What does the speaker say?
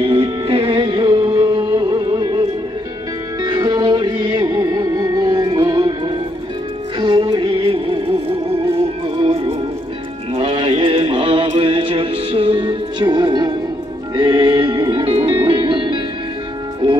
이때여 그리움으로 그리움으로 나의 마음을 적셔주네요.